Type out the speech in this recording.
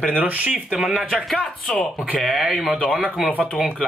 Prendere lo shift, mannaggia il cazzo! Ok, madonna, come l'ho fatto con